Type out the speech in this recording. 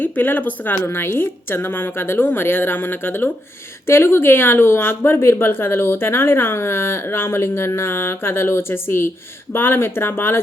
పిల్లల పుస్తకాలు ఉన్నాయి. చందమామ కథలు, మర్యాద రామన్న కథలు, తెలుగు గేయాలు, అక్బర్ బీర్బల్ కథలు, తెనాలి రామలింగన్న కథలు వచ్చేసి బాలమిత్ర, బాల.